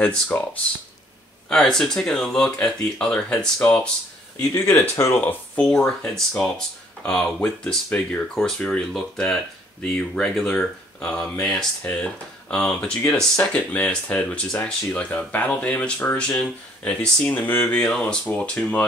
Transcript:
Head sculpts. Alright, so taking a look at the other head sculpts, you do get a total of 4 head sculpts with this figure. Of course, we already looked at the regular Masthead, but you get a second Masthead, which is actually like a battle damage version. And if you've seen the movie, I don't want to spoil too much.